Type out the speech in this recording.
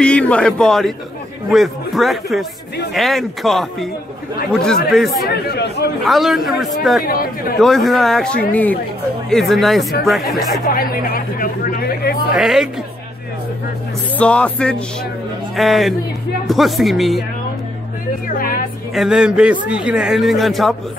Feed my body with breakfast and coffee, which is basically, I learned to respect the only thing that I actually need is a nice breakfast. Egg, sausage, and pussy meat. And then basically you can add anything on top.